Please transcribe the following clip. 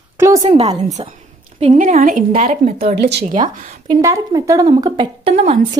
Closing balance. അപ്പം ഇങ്ങനെയാണ് indirect മെത്തേഡിൽ ചെയ്യുക. ഇൻഡയറക്റ്റ് മെത്തേഡ് നമുക്ക് പെട്ടെന്ന് മനസ്സിലാവും.